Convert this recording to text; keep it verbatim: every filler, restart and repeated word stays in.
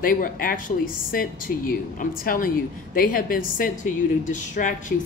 They were actually sent to you. I'm telling you, they have been sent to you to distract you.